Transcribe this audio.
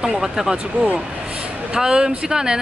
것 같아가지고 다음 시간에는.